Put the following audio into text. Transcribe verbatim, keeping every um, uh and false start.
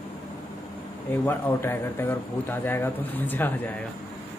एक बार और ट्राई करते हैं, अगर भूत आ जाएगा तो मज़ा आ जाएगा।